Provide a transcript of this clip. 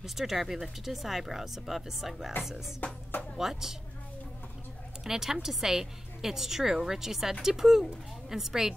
Mr. Darby lifted his eyebrows above his sunglasses. What? In an attempt to say, "It's true," Richie said, "Dipoo," and sprayed